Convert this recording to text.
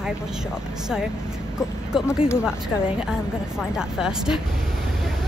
Harry Potter shop. So got my Google Maps going and I'm going to find out first.